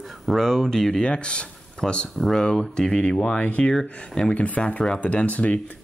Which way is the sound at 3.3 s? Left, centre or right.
Left.